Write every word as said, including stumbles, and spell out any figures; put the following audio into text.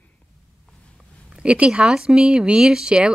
इतिहास में वीर शैव।